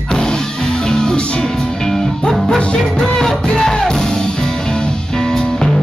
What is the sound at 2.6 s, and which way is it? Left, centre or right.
Music, left.